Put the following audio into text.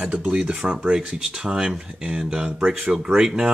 I had to bleed the front brakes each time, and the brakes feel great now.